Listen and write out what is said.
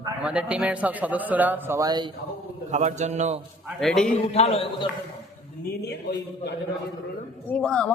আমাদের টিমের সব সদস্যরা সবাই খাবার জন্য রেডি। উঠালো নিয়ে নিয়ে ওই।